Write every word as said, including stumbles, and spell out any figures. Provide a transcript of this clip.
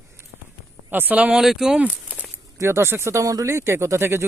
আসসালামু আলাইকুম প্রিয় দর্শক শ্রোতা মণ্ডলী, কে কোথা থেকে?